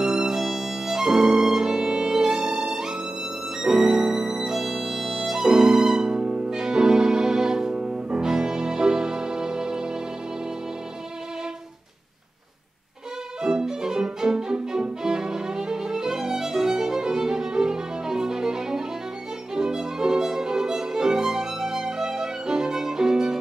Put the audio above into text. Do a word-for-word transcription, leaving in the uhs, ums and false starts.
(no speech)